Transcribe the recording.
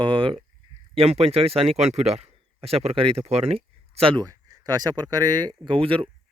M45 आणि कॉन्फिडॉर अशा प्रकारे इथं फवारणी चालू आहे. तर अशा प्रकारे गहू जर.